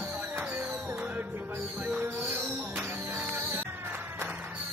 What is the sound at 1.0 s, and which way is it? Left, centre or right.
Music, right.